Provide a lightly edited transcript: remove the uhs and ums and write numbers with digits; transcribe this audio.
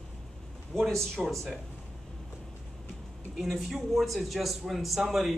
What is short selling? In a few words, it's just when somebody